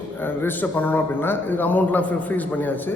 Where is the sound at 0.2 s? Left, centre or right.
Centre.